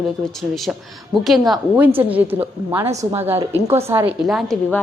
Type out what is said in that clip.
వచ్చిన విషయం. ముఖ్యంగా ఊహించని రీతిలో మన సుమ గారు ఇంకోసారి ఇలాంటి వివాదాలు.